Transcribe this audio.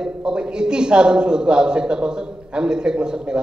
अब यति साधन स्रोतको आवश्यकता पर्छ, हामीले थेक्न सक्ने।